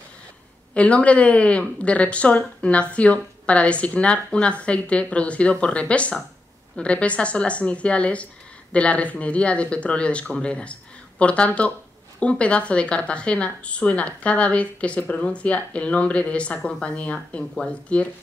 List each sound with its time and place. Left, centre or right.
0.7 s a woman's voice: centre